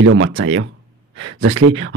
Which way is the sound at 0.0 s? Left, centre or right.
Right.